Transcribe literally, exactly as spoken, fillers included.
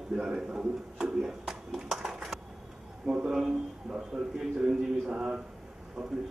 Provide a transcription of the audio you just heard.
विदा लेता हूँ। शुक्रिया। मोहतरम डॉक्टर के चिरंजीवी साहब अपने।